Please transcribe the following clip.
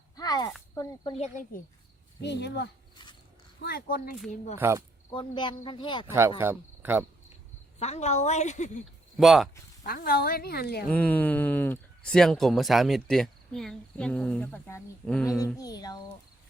ผ้าเพิ่นเฮ็ดจังซี่นี่เห็นบ่ห้อยก้นจังซี่เห็นบ่ ครับ ก้นแบงคันแท้ ครับครับครับ ฝังเราไว้ บ่ ฝังเราไว้นี่หันแล้ว เสี่ยงกรมภาษามิตรติ เนี่ยเสียงผมจะประจามี อืม ไม่ได้กี่เรา